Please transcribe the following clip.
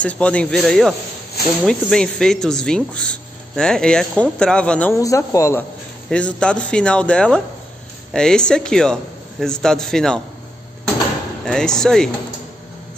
Vocês podem ver aí, ó, ficou muito bem feito os vincos, né? E é com trava, não usa cola. Resultado final dela é esse aqui, ó. Resultado final. É isso aí.